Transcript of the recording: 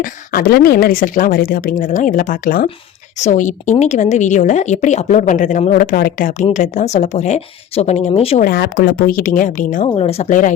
அதுலேருந்து என்ன ரிசல்ட்லாம் வருது அப்படிங்கிறதெல்லாம் இதில் பார்க்கலாம். ஸோ இன்னைக்கு வந்து வீடியோவில் எப்படி அப்லோட் பண்ணுறது நம்மளோட ப்ராடக்ட்டை அப்படின்றது தான் சொல்ல போகிறேன். ஸோ இப்போ நீங்கள் மீஷோட ஆப்குள்ளே போய்க்கிட்டீங்க அப்படின்னா உங்களோட சப்ளையர்.